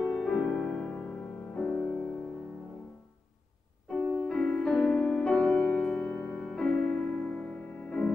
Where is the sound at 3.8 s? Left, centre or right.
Centre.